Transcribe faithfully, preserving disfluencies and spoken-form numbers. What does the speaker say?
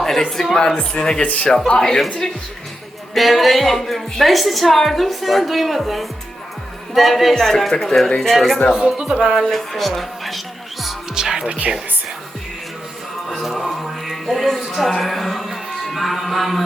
Elektrik mühendisliğine geçiş yaptı Aa, bugün. Elektrik devreyi... Ben işte çağırdım seni, Bak. duymadın. Devreyle alakalı. Tık tık devreyi Devre çözdü ama. bozuldu da ben hallettim onu. Başlıyoruz. İçeride Okey. kendisi. O zaman. Orada müzik çalacak.